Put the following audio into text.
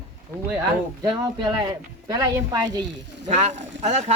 ઓવે હાલ જણાવો, પેલા એમ પાસે જઈએ. અરે.